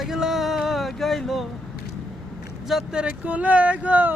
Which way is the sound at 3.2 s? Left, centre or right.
Right.